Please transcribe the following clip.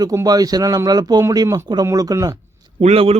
கும்பாபிஷேகம் நம்மளால் போக முடியுமா? குடமுழுக்குன்னா உள்ள விடு.